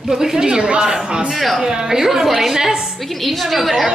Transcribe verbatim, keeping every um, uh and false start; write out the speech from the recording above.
But we can do your lot of pasta. No, no. Yeah. Are you recording this? We can each do whatever.